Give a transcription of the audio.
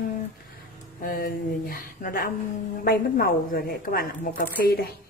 nó đã bay mất màu rồi đấy các bạn ạ, màu cà phê đây.